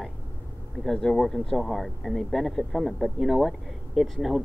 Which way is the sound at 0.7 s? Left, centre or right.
Centre.